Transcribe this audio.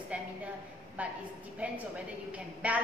Stamina, but it depends on whether you can balance.